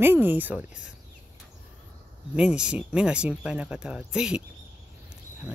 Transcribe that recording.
目にいいそうです。目が心配な方はぜひ。